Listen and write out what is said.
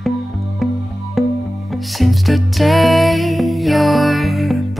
Since the day you're